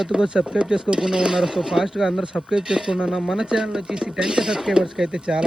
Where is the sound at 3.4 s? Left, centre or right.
Right.